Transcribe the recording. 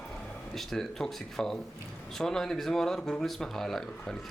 İşte Toxic falan. Sonra hani bizim o aralar grubun ismi hala yok. Hani.